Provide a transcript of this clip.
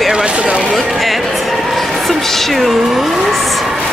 We are about to go look at some shoes.